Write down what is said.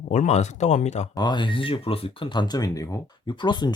얼마 안 썼다고 합니다. 아, SG U 플러스 큰 단점인데 이거. U 플러스인.